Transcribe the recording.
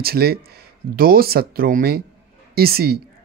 पिछले दो सत्रों में इसी।